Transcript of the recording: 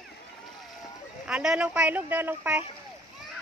เดินลงไปลูกเดินลงไป